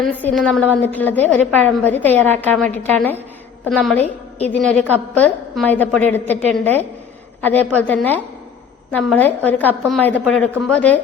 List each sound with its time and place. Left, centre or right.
0.2 s a woman's voice: centre
4.0 s a woman's voice: left
5.1 s a woman's voice: centre